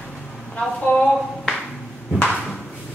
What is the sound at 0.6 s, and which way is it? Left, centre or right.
Speech, centre.